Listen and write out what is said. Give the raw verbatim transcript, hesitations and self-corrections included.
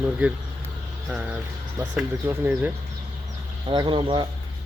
মুরগির বাচ্চা দেখতে পাচ্ছেন এই যে। আর এখন আমরা।